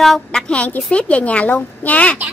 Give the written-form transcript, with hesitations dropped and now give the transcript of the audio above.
Đặt hàng chị ship về nhà luôn nha.